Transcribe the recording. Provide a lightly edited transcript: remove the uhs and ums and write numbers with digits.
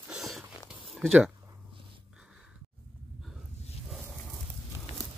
Hicha.